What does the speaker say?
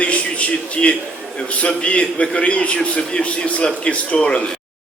Знищуючи ті в собі, викорінюючи в собі всі слабкі сторони.